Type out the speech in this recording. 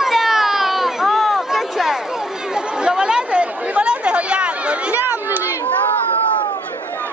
Oh, che c'è? Lo volete? Li volete coriandoli? Diamoli!